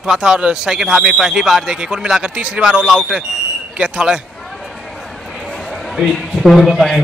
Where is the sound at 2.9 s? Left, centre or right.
Centre.